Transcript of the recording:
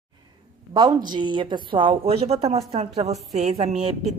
Bom dia, pessoal. Hoje eu vou estar mostrando para vocês a minha